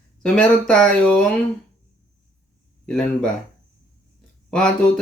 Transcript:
So, meron tayong ilan ba? 1, 2,